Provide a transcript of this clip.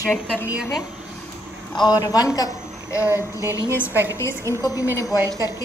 Shred कर लिया है और 1 कप ले ली है स्पैगेटीज़। इनको भी मैंने बॉईल करके।